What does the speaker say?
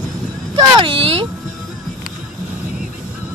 Cody!